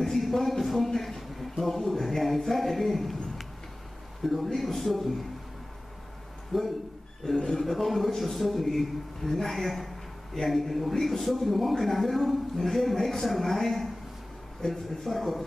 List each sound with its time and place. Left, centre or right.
0.0 s a man's voice: centre
6.5 s speech: centre
7.2 s speech: centre
7.6 s speech: centre